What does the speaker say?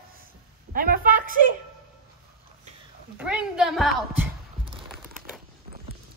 Nightmare Foxy, bring them out.